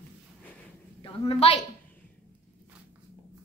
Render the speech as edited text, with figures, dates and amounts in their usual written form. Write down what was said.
Don't want to bite.